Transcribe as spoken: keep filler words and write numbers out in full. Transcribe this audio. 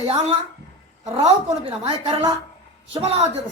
ಯಾಲ Rao ಕೊನುಪಿನ ಮಾಯಕರಲ ಶಿವಲಾಜದ.